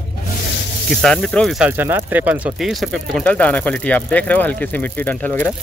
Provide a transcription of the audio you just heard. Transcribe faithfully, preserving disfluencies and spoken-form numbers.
किसान मित्रों, विशाल चना तिरपन सौ तीस रुपये प्रति क्विंटल। दाना क्वालिटी आप देख रहे हो, हल्की सी मिट्टी डंठल वगैरह।